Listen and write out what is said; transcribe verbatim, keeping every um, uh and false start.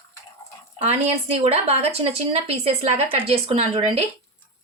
ఆనియన్స్ని కూడా బాగా చిన్న చిన్న పీసెస్ లాగా కట్ చేసుకున్నాను చూడండి.